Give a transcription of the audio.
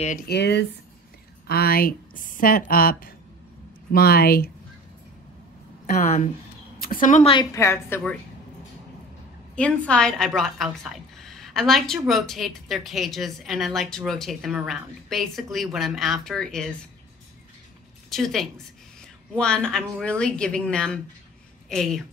It is I set up my some of my parrots that were inside, I brought outside. I like to rotate their cages and I like to rotate them around. Basically what I'm after is two things. One, I'm really giving them a